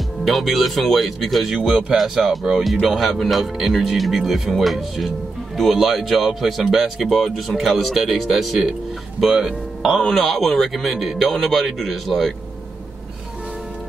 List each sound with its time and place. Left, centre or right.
0.2 s speech: centre
9.8 s speech: centre